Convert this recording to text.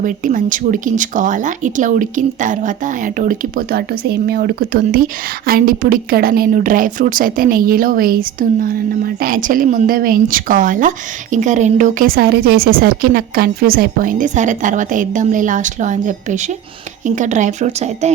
పెట్టి మంచిగా ఉడికించుకోవాలా. ఇట్లా ఉడికిన తర్వాత అటు ఉడికిపోతూ అటు సేమియా ఉడుకుతుంది. అండ్ ఇప్పుడు ఇక్కడ నేను డ్రై ఫ్రూట్స్ అయితే నెయ్యిలో వేయిస్తున్నాను అన్నమాట. యాక్చువల్లీ ముందే వేయించుకోవాలా, ఇంకా రెండు ఒకేసారి చేసేసరికి నాకు కన్ఫ్యూజ్ అయిపోయింది. సరే తర్వాత వేద్దాంలే లాస్ట్లో అని చెప్పేసి ఇంకా డ్రై ఫ్రూట్స్ అయితే.